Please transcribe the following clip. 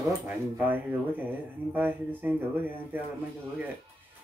I didn't buy here to look at it. I didn't buy here this thing to look at it. I didn't pay all that money to look at it.